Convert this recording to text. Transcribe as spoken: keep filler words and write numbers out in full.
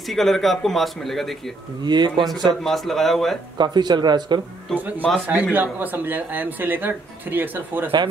इसी कलर का आपको मास्क मिलेगा। देखिए ये हमने इसके साथ मास्क लगाया हुआ है, काफी चल रहा है आजकल। तो मास्क भी मिलेगा आपके पास मिल जाएगा, एम से लेकर three XL four XL.